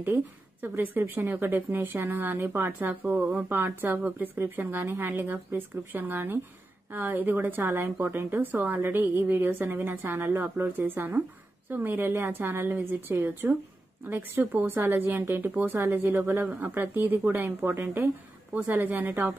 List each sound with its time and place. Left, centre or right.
0.0 s a woman's voice: right
7.6 s a woman's voice: right
17.4 s speech: right
17.8 s a woman's voice: right